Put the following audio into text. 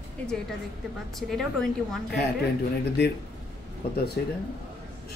এই যে এটা দেখতে পাচ্ছেন, এটাও 21 হ্যাঁ, 21। এটা দেড় কত আছে এটা?